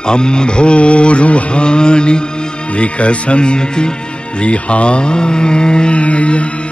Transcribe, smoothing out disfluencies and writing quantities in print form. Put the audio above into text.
अम्भोरुहाणि विकसन्ति विहाय।